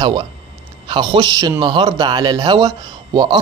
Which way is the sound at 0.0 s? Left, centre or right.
Centre.